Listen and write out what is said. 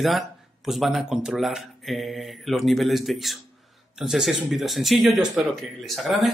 Pues van a controlar los niveles de ISO. Entonces es un video sencillo, yo espero que les agrade.